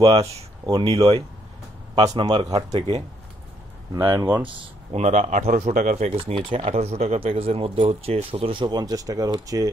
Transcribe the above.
সুভাষ ও নিলয় 5 নম্বর ঘাট থেকে নারায়ণগঞ্জ, ওনারা 1800 টাকার প্যাকেজ নিয়েছে। 1800 টাকার প্যাকেজের মধ্যে হচ্ছে 1750 টাকার হচ্ছে।